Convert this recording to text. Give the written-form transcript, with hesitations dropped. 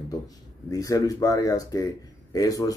Dice Luis Vargas que eso es